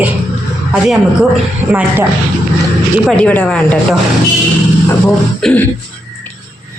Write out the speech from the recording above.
അത് നമുക്ക് മാറ്റാം. ഈ പടി ഇവിടെ വേണ്ട കേട്ടോ. അപ്പോൾ.